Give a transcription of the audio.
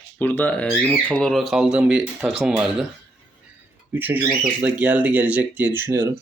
Burada yumurtalı olarak aldığım bir takım vardı. Üçüncü yumurtası da geldi gelecek diye düşünüyorum.